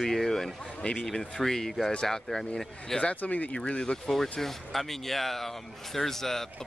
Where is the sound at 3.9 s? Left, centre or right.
Centre.